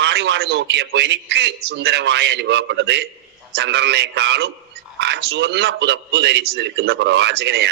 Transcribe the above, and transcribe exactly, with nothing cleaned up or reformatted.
മാറി മാറി നോക്കിയപ്പോ എനിക്ക് സുന്ദരമായി അനുഭവപ്പെട്ടത് ചന്ദ്രനേക്കാളും ആ ചുവന്ന പുതപ്പ് ധരിച്ചു നിൽക്കുന്ന പ്രവാചകനെയാണ്.